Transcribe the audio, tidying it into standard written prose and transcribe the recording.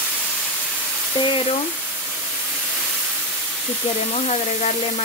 Pero si queremos agregarle más